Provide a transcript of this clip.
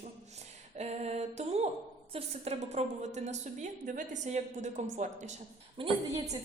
Тому це все треба пробувати на собі, дивитися, як буде комфортніше. Мені здається,